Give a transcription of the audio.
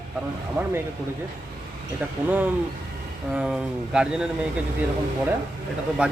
কারণ আমার মেয়েকে করেছে, এটা কোনো গার্জেনের মেয়েকে যদি এরকম করে, এটা তো বাজে।